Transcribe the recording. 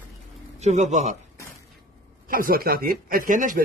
شوف ذا الظهر 35 عند كنش.